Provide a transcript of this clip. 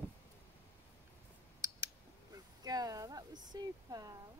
Good girl, that was super.